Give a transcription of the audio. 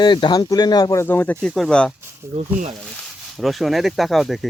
এই ধান তুলে নেওয়ার পরে জমিতে কি করবা? রসুন লাগাবো। রসুন, এদিক তাকাও দেখি।